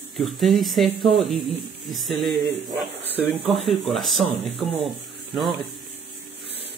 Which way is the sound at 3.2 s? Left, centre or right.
Centre.